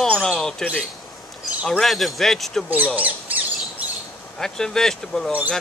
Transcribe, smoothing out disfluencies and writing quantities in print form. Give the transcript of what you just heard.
Corn oil today, or rather vegetable oil. That's some vegetable oil. Got